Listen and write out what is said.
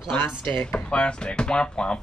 Plastic. Plastic. Womp womp.